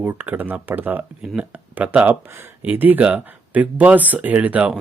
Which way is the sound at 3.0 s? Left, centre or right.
Right.